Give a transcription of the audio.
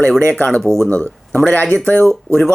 എവിടേക്കാണ് പോകുന്നത്? നമ്മുടെ രാജ്യത്ത് ഒരുപാട്.